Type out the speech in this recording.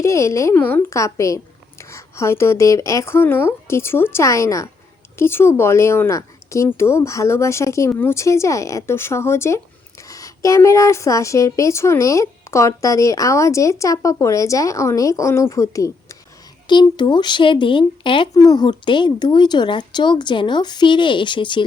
এলে মন কাঁপে। হয়তো দেব এখনও কিছু চায় না, কিছু বলেও না, কিন্তু ভালোবাসা কি মুছে যায় এত সহজে? ক্যামেরার ফ্ল্যাশের পেছনে করতালির আওয়াজে চাপা পড়ে যায় অনেক অনুভূতি। কিন্তু সেদিন এক মুহূর্তে দুই জোড়া চোখ যেন ফিরে এসেছিল।